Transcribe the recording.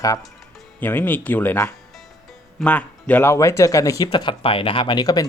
ครับ ยังไม่มีกิลเลยนะ มาเดี๋ยวเราไว้เจอกันในคลิปถัดไปนะครับ อันนี้ก็เป็น